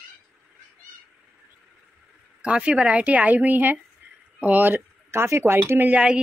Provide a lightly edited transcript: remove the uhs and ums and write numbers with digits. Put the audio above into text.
काफ़ी वैरायटी आई हुई है और काफ़ी क्वालिटी मिल जाएगी।